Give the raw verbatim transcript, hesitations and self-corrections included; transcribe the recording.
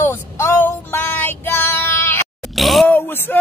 Oh my God. Oh, what's up?